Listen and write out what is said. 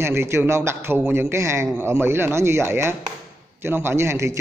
Hàng thị trường đâu, đặc thù của những cái hàng ở Mỹ là nó như vậy á, chứ không phải như hàng thị trường.